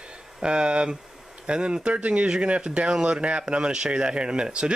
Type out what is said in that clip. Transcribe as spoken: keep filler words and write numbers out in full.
Um, and then the third thing is you're gonna have to download an app, and I'm gonna show you that here in a minute. So just